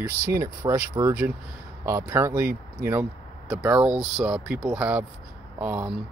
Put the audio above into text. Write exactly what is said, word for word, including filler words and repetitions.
You're seeing it fresh, virgin. Uh, apparently, you know, the barrels, uh, people have um,